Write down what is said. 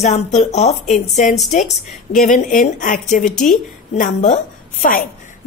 Example of incense sticks given in activity number 5.